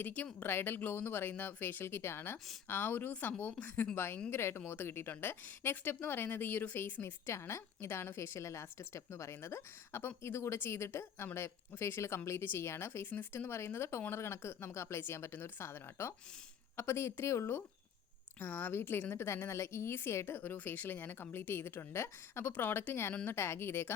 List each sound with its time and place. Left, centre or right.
0.0 s a woman's voice: left
18.3 s a woman's voice: left